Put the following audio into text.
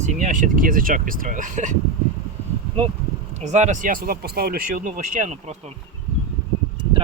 Сім'я ще такий язичок підстроїла. Ну, зараз я сюди поставлю ще одну вощину, просто.